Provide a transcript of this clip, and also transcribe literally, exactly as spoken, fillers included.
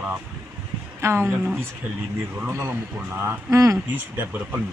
అవును. తీసుకెళ్ళి మీరు రెండు వందలు అమ్ముకున్నా మ్మ్. పీస్ డెబ్బై రూపాయలు.